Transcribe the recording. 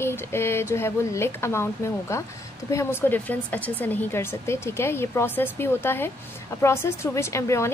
जो है वो लेक अमाउंट में होगा तो फिर हम उसको डिफरेंस अच्छे से नहीं कर सकते, ठीक है। ये प्रोसेस भी होता है, a process through which embryonic।